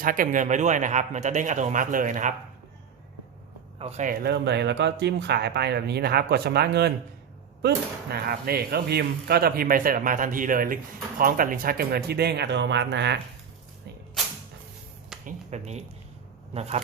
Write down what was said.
ชักเก็บเงินไปด้วยนะครับ มันจะเด้งอัตโนมัติเลยนะครับ โอเค เริ่มเลยแล้วก็จิ้มขายไปแบบนี้นะครับ กดชำระเงิน ปุ๊บนะครับนี่เครื่องพิมพ์ก็จะพิมพ์ใบเสร็จออกมาทันทีเลยพร้อมกับลิ้นชักเก็บเงินที่เด้งอัตโนมัตินะฮะ นี่ แบบนี้ นะครับ